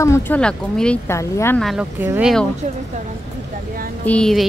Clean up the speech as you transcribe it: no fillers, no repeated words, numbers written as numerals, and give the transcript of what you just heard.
Mucho la comida italiana, lo que veo. Muchos restaurantes italianos. Y de